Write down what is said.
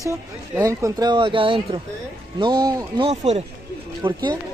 Las he encontrado acá adentro, no afuera. ¿Por qué?